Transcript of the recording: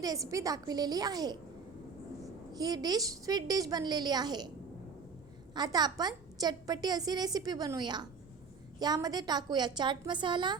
Recipe दाखविलेली आहे. ही dish sweet dish बनलेली आहे. आता आपण चटपटी अशी रेसिपी बनवूया. यामध्ये टाकूया चाट मसाला.